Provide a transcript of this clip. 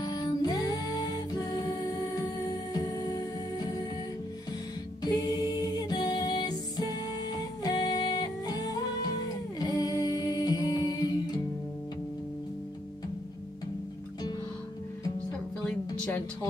I'll never be the same. Just that really gentle